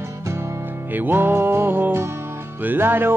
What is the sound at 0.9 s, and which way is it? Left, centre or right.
Music, right.